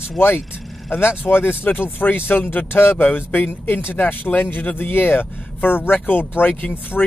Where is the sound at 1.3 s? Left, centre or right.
Left.